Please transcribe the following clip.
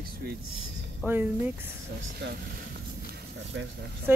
Sweets. Oh, it mix. Some stuff. The best. So.